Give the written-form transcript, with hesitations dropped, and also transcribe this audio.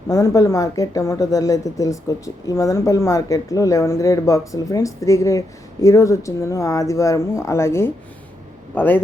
Madanapalle market tomato ధరలు అయితే తెలుసుకోవచ్చు. ఈ మదనపల్లి మార్కెట్లో 11 గ్రేడ్ బాక్సులు ఫ్రెండ్స్, 3 గ్రేడ్ ఈరోజు వచ్చిందను ఆదివారము, అలాగే 15.